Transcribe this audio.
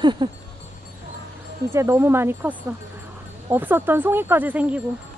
이제 너무 많이 컸어. 없었던 송이까지 생기고.